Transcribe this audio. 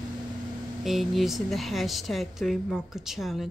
And using the hashtag 3 marker challenge.